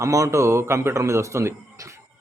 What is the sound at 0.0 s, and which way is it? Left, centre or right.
A man's voice, right.